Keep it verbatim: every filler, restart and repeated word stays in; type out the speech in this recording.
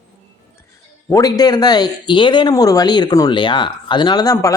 ஓடிக்கிட்டே இருந்தால் ஏதேனும் ஒரு வழி இருக்கணும் இல்லையா? அதனால தான் பல.